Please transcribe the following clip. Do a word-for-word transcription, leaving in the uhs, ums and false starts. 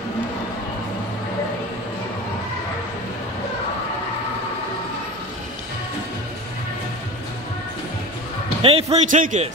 Hey, free tickets!